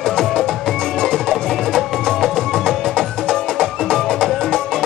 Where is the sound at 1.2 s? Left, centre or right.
Centre.